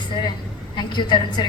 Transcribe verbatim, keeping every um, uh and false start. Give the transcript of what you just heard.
Sir, and thank you Tarun sir.